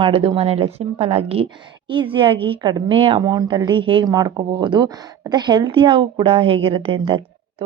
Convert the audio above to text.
ಮಾಡೋದು ಮನೇಲೆ ಸಿಂಪಲಾಗಿ, ಈಸಿಯಾಗಿ, ಕಡಿಮೆ ಅಮೌಂಟಲ್ಲಿ ಹೇಗೆ ಮಾಡ್ಕೋಬಹುದು ಮತ್ತು ಹೆಲ್ತಿಯಾಗೂ ಕೂಡ ಹೇಗಿರುತ್ತೆ ಅಂತ.